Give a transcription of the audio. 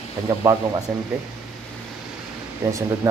Kanyang bagong assembly. Yan, sunod na.